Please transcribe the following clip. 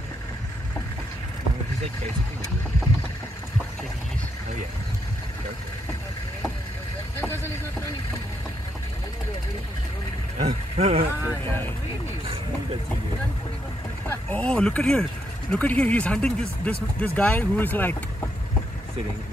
No, he's like basically walking. Kicking his. Oh yeah. Go for it. Oh, look at here. Look at here. He's hunting this guy who is like sitting.